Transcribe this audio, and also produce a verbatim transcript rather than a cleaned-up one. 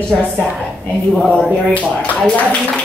Your side, and you will go very far. I love you.